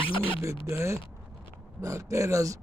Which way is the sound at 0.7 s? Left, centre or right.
Right.